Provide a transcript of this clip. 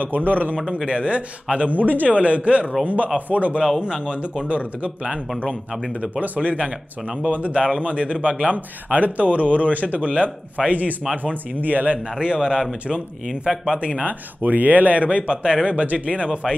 கொண்டு வர்றது மட்டும் கிடையாது, அதை முடிஞ்ச அளவுக்கு ரொம்ப அஃபோர்டபுளாகவும் நாங்கள் வந்து கொண்டு வர்றதுக்கு பிளான் பண்ணுறோம் அப்படின்றது போல சொல்லியிருக்காங்க. ஸோ நம்ம வந்து தாராளமாக வந்து எதிர்பார்க்கலாம். அடுத்த ஒரு வருஷத்துக்குள்ள 5G smart phones இந்தியாவில் நிறைய வர ஆரம்பிச்சிடும். இன்ஃபேக்ட் பார்த்தீங்கன்னா ஒரு 7,000 ரூபாய் 10,000 ரூபாய் பட்ஜெட்லேயே நம்ம 5G